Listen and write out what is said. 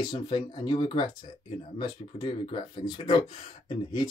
Something and you regret it. You know, most people do regret things. In the heat.